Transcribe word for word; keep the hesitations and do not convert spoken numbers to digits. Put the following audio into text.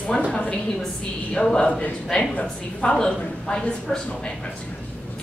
One company he was C E O of into bankruptcy, followed by his personal bankruptcy.